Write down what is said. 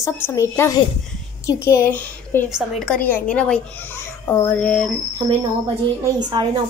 सब समेटना है क्योंकि फिर समेट कर ही जाएंगे ना भाई। और हमें 9 बजे नहीं 9:30।